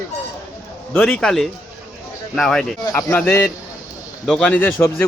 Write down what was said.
দড়িকালে না হয়নি। আপনাদের দোকানে যে সবজি।